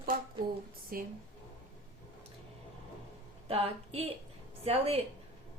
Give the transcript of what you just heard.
Упаковці. Так, і взяли.